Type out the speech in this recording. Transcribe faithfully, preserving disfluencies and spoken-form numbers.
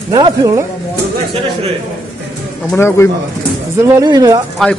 Ne yapıyorsun lan? Amına koyayım. Zırvalıyor yine ya. Ay.